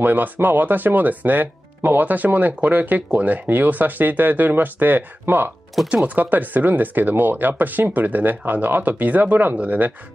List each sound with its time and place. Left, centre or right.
0.0 s speech: right